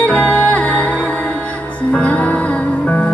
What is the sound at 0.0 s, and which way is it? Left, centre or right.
Music, centre.